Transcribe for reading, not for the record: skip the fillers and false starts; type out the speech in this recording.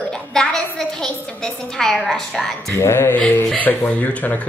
That is the taste of this entire restaurant. Yay. It's like when you're trying to cook.